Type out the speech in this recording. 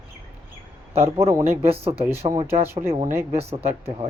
তারপরে অনেক ব্যস্ততা, এই সময়টা আসলে অনেক ব্যস্ত থাকতে হয়।